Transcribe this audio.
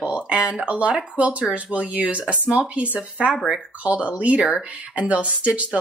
And a lot of quilters will use a small piece of fabric called a leader, and they'll stitch the